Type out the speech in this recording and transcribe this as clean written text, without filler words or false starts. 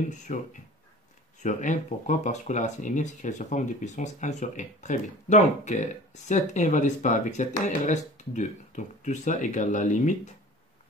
Sur n. Sur n, pourquoi? Parce que la racine énième s'écrit sous forme de puissance 1 sur n. Très bien. Donc, 7n va disparaître avec 7n, il reste 2. Donc, tout ça égale la limite.